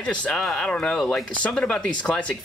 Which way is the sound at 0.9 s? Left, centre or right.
Centre.